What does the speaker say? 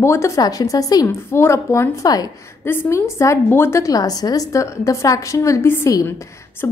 Both the fractions are same, 4 upon 5. This means that both the classes, the fraction will be same. So